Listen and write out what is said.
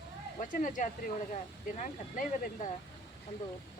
ವಚನ ಜಾತ್ರೆಯೊಳಗೆ ದಿನಾಂಕ 15ರಿಂದ ಒಂದು.